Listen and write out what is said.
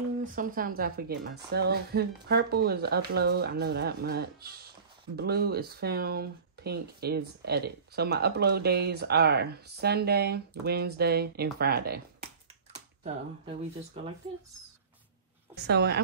Sometimes I forget myself. Purple is upload, I know that much. Blue is film, pink is edit. So my upload days are Sunday, Wednesday, and Friday. So we just go like this. So I'm